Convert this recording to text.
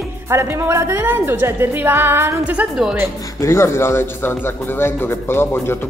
Alla prima volata di vento, cioè, ti arriva non si sa dove. Mi ricordi la volta che ci stava un sacco di vento che poi dopo a un certo